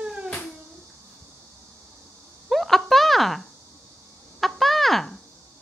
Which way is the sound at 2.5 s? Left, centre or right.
Centre.